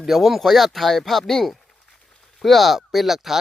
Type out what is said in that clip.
เดี๋ยวผมขออนุญาตถ่ายภาพนิ่ง เพื่อเป็นหลักฐาน